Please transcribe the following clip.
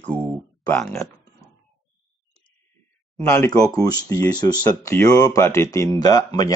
Banget. Nalika Gusti Yesus sedya badhe tindak menyang